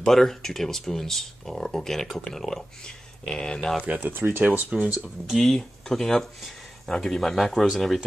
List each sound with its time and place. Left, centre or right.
0.0 s speech: centre
3.8 s speech: right
4.9 s speech: centre
5.3 s speech: centre